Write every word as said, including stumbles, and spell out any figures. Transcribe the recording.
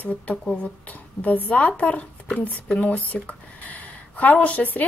Вот такой вот дозатор, в принципе, носик. Хорошее средство.